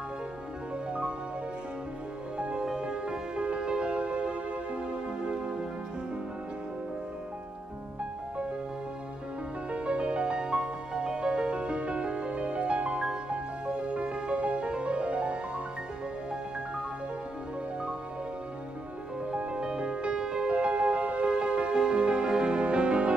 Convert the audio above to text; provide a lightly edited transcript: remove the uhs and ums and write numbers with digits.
(no speech)